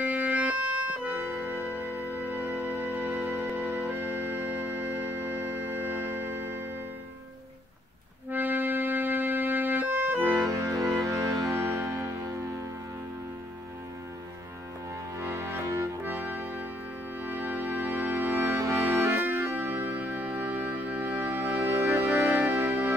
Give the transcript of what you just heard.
(no speech)